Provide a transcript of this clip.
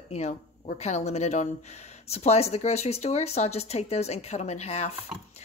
You know, we're kind of limited on supplies at the grocery store, so I'll just take those and cut them in half.